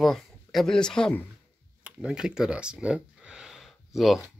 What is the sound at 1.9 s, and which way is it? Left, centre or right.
Speech, centre.